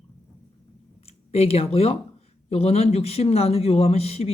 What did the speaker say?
빼기 하고요. 요거는 60 나누기 5 하면 12.